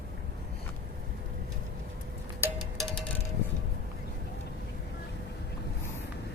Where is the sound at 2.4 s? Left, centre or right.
Centre.